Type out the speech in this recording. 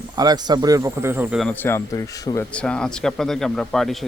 Alexa বুড়ির পক্ষ থেকে সকলকে জানাচ্ছি আন্তরিক শুভেচ্ছা। আজকে আপনাদেরকে আমরা পার্টি